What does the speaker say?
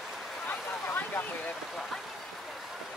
11 o'clock.